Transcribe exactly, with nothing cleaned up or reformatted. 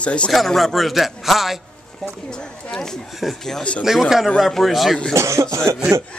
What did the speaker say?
What kind of rapper is that? Hi. Nigga, what kind of rapper is you?